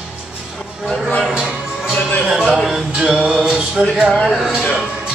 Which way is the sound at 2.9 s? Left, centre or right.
Centre.